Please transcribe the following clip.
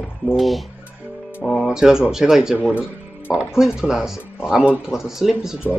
뭐 제가 이제 뭐 포인트토나 아몬드토 같은 slim fit을 좋아하고.